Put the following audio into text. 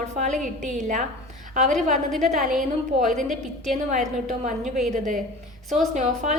Snowfall കിട്ടിയില്ല. അവർ വന്നതിന്റെ തലേന്നും പോയതിന്റെ പിറ്റേന്നുമായിരുന്നു കേട്ടോ മഞ്ഞ് പെയ്തത്. So snowfall.